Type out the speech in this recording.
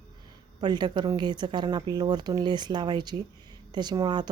पलटं करून घ्यायचं, कारण आपल्याला वरतून लेस लावायची, त्याच्यामुळं आता.